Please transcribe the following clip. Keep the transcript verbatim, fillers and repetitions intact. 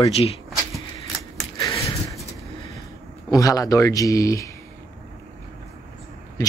De um ralador de.